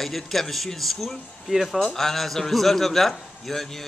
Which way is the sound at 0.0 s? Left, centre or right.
Centre.